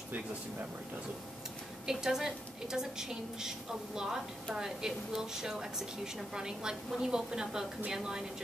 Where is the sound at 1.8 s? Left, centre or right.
Centre.